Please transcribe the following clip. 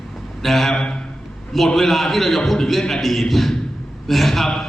นะครับ หมดเวลาที่เราจะพูดถึงเรื่องอดีต นะครับ